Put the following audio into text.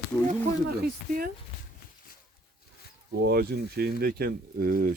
Doydun mu Koymak kızım? istiyor. O ağacın şeyindeyken.